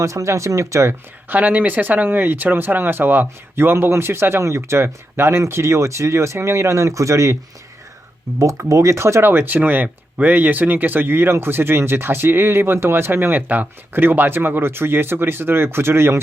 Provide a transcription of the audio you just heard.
3장 16절 하나님이 세상을 이처럼 사랑하사와 요한복음 14장 6절 나는 길이요 진리요 생명이라는 구절이 목이 터져라 외친 후에 왜 예수님께서 유일한 구세주인지 다시 1, 2분 동안 설명했다. 그리고 마지막으로 주 예수 그리스도를 구주를.